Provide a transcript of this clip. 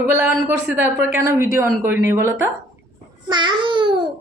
বেলা on করছি, তারপর কেন ভিডিও অন করিনি বলো তো? মামু।